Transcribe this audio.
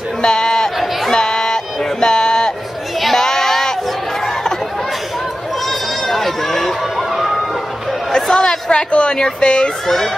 Matt, Matt, Matt, Matt. Hi, Dave. I saw that freckle on your face.